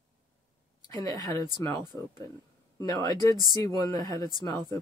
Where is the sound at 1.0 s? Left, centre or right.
Centre.